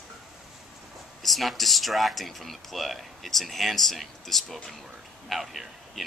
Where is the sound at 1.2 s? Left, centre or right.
Centre.